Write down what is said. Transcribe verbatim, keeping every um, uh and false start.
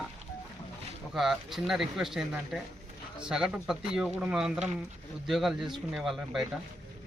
ఒక చిన్న రిక్వెస్ట్ ఏంటంటే, సగటు ప్రతి యువకుడు మనందరం ఉద్యోగాలు చేసుకునే వాళ్ళం బయట.